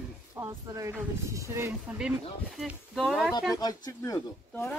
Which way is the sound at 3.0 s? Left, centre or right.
Centre.